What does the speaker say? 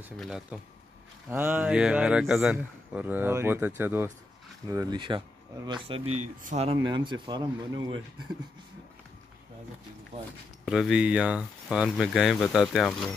से मिलाता हूँ। ये है मेरा कज़न और बहुत अच्छा दोस्त नूर अली शाह। और बस अभी फार्म में हमसे फार्म बने हुए। और अभी यहाँ फार्म में गायें बताते हैं आप लोगों।